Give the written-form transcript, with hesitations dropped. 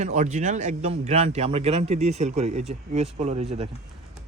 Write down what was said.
Original একদম guarantee, আমরা guarantee দিয়ে সেল করি। এই যে ইউএস পোলোর, এই যে দেখেন।